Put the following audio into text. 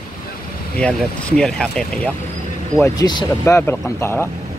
هي التسمية الحقيقية، هو جسر باب القنطرة.